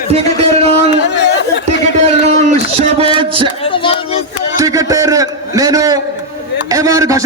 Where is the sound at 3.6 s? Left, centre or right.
Centre.